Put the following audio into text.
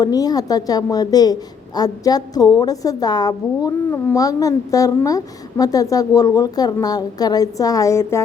दोन्ही हाताच्या मध्ये आज्यात थोडंसं दाबून मग नंतरनं मग त्याचा गोल गोल करायचा आहे. त्या.